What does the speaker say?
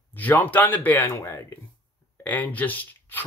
Jumped on the bandwagon and just